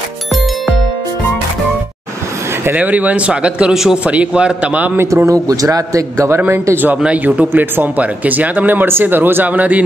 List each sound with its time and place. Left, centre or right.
2.6 s speech: right
3.7 s a man's voice: centre
4.0 s a man's voice: centre
5.1 s a man's voice: right
6.5 s speech: right
7.0 s speech: centre